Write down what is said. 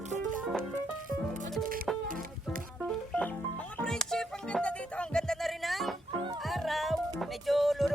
Mga friendship, ang ganda dito. Ang ganda na rin ng araw. Medyo.